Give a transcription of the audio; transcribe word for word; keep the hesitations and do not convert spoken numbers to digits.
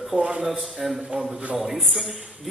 Corners and on the groins.